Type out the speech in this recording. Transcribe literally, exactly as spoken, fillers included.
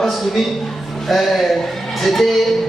Soumis, euh, c'était.